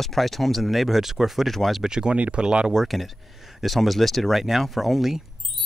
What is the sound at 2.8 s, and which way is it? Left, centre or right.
Speech, centre.